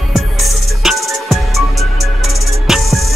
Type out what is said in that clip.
(no speech)